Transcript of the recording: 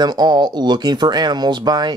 Them all looking for animals by